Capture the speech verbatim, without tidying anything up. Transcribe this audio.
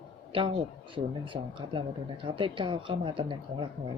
เก้าหกศูนย์หนึ่งสอง ครับ เรามาดูนะครับ เลขเก้าเข้ามาตำแหน่งของหลักหน่วย